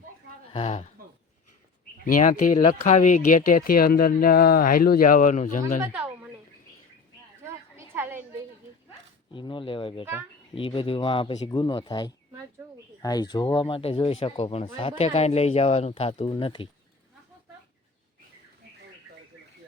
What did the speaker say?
હા, ત્યાંથી લખાવી ગેટેથી અંદર હાયલું જ આવવાનું જંગલ. બતાવો મને. જો પીછા લઈને બેસી ગઈ. એ ન લેવાય બેટા, એ બધું વાં પછી ગુનો થાય. મારે જોવું છે. હા, એ જોવા માટે જોઈ શકો, પણ સાથે કાંઈ લઈ જવાનું થતું નથી.